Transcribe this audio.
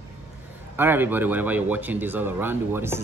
All right, everybody, wherever you're watching this all around the world, this is